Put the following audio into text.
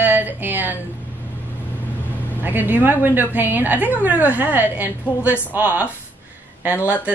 And I can do my window pane. I think I'm gonna go ahead and pull this off and let this